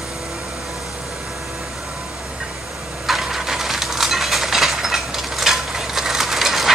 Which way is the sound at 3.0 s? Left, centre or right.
Centre.